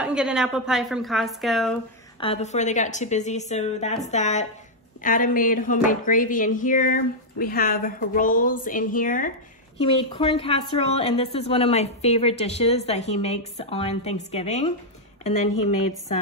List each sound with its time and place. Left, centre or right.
0.0 s a woman's voice: centre
2.1 s a woman's voice: centre
15.5 s a woman's voice: left